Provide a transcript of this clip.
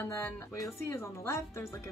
And then what you'll see is on the left, there's like a